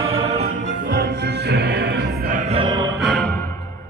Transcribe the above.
Złączył się z narodem.